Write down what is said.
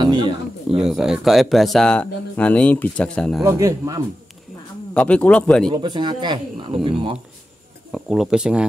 Iya, kok bahasa ngene bijaksana. Kula nggih, mam. Kopi kula, Bu Ani. Kula sing akeh, nak lupi moh. Kulupe sing.